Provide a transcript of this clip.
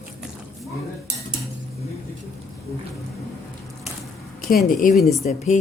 Kendi evinizde.